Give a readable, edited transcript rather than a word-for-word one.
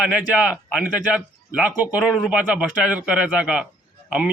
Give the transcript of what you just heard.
आणायच्या आणि त्याच्यात लाखो करोड रुपयाचा भ्रष्टाचार करायचा का? आम्ही.